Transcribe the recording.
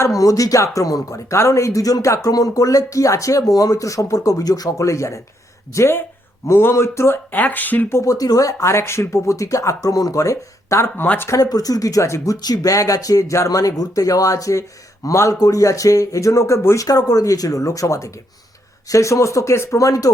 মোদিকে আক্রমণ করে। কারণ এই দুজনকে আক্রমণ করলে কি আছে, মহুয়া মৈত্র সম্পর্কে অভিযোগ সকলেই জানেন যে মহুয়া মৈত্র এক শিল্পপতির হয়ে আর এক শিল্পপতিকে আক্রমণ করে। তার মাঝখানে প্রচুর কিছু আছে, গুচ্ছি ব্যাগ আছে, জার্মানি ঘুরতে যাওয়া আছে, মালকড়ি আছে, এজন্য ওকে বহিষ্কারও করে দিয়েছিল লোকসভা থেকে। সেই সমস্ত কেস প্রমাণিত।